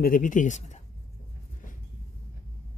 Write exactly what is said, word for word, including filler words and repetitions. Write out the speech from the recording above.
매듭이 되겠습니다.